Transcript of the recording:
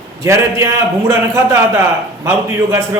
જ્યારે ત્યાં ભૂંગળા નખાતા હતા મારુતિ યોગાશ્રમ.